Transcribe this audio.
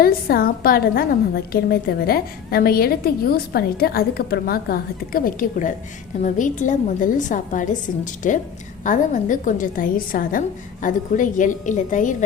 சாப்பாடை தான் நம்ம வைக்கணுமே தவிர நம்ம எடுத்து யூஸ் பண்ணிவிட்டு அதுக்கப்புறமா காகத்துக்கு வைக்கக்கூடாது. நம்ம வீட்டில் முதல் சாப்பாடு செஞ்சுட்டு அதை வந்து கொஞ்சம் தயிர் சாதம், அது கூட எள் இல்லை தயிர்.